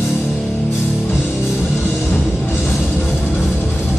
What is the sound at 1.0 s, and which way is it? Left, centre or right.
Music, left.